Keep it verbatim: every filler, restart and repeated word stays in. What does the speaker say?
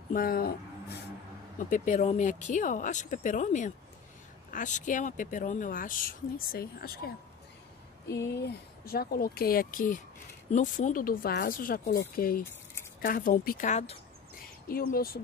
Uma, uma peperômia aqui, ó. Acho que é peperômia. Acho que é uma peperômia, eu acho. Nem sei, acho que é. E já coloquei aqui no fundo do vaso, já coloquei carvão picado. E o meu